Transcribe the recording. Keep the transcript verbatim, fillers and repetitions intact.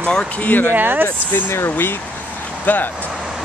Marquee, and I know that's been there a week, but.